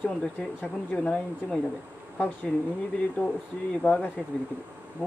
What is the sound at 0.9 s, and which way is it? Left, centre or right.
Speech, centre.